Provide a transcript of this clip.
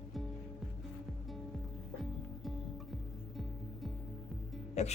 Якщо